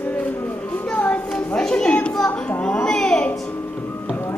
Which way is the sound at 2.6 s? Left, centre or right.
Left.